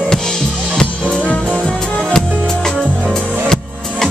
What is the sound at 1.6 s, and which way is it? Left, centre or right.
Music, centre.